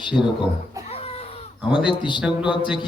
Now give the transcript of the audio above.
সেরকম আমাদের তৃষ্ণাগুলো হচ্ছে কি?